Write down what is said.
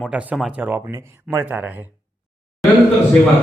મોટા સમાચારો આપને મળતા રહે. નિરંતર સેવા.